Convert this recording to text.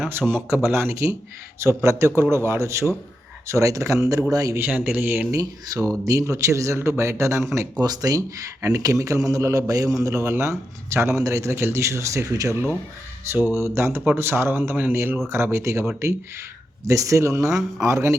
So మొక్క బలానికి so ప్రతి ఒక్కరు కూడా వాడచ్చు. సో రైతులకు అందరూ కూడా ఈ విషయాన్ని తెలియజేయండి. సో దీంట్లో వచ్చే రిజల్ట్ బయట దానికన్నా ఎక్కువ వస్తాయి. అండ్ కెమికల్ మందులలో, బయో మందుల వల్ల చాలామంది రైతులకు హెల్త్ ఇష్యూస్ వస్తాయి ఫ్యూచర్లో. సో దాంతోపాటు సారవంతమైన నేలలు కూడా ఖరాబ్ అవుతాయి. కాబట్టి వెస్సేలు ఉన్న ఆర్గానిక్.